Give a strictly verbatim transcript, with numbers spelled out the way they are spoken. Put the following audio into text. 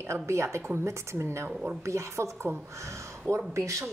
ربي يعطيكم ما تتمناو وربي يحفظكم وربي ان شاء.